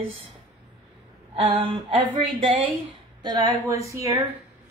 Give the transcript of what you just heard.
Every day that I was here,